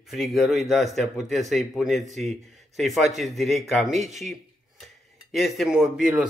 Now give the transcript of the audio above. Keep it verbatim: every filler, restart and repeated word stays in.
Frigărui de-astea puteți să-i puneți, să-i faceți direct ca micii. Este mobil, o